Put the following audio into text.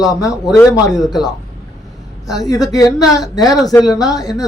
இல்லாமல் ஒரே மாதிரி இருக்கலாம். இதுக்கு என்ன நேரம் சரியில்லைன்னா என்ன?